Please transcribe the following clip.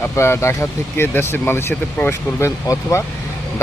আপনারা ঢাকা থেকে দেশে মালয়েশিয়াতে প্রবেশ করবেন অথবা।